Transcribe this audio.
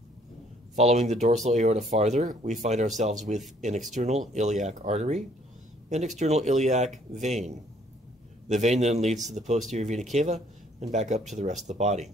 Following the dorsal aorta farther, we find ourselves with an external iliac artery and external iliac vein. The vein then leads to the posterior vena cava and back up to the rest of the body.